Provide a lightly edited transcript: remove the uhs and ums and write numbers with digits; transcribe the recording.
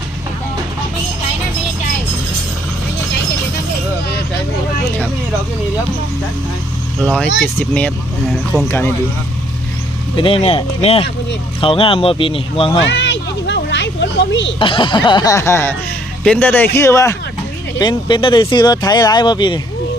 ไม่ใช่ใจนะไม่ใช่ใจ ไม่ใช่ใจจะเป็นน้ำเลย ครับ 170 เมตรโครงการนี้ดี เป็นได้แม่แม่เขางามบ่ปีนี้ม่วงเฮา ไอ้ที่ว่าหลายฝนบ่มี เป็นแต่ใดคือว่า เป็นแต่ใดซื้อรถไถหลายบ่ปีนี้